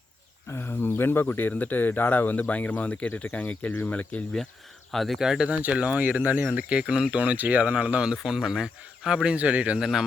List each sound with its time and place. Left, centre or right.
0.4 s a sound: left
0.7 s speech: left
4.9 s speech: centre
5.2 s speech: centre
5.5 s speech: right
6.8 s speech: centre
7.2 s speech: right
8.0 s speech: centre
9.3 s speech: right
9.7 s speech: centre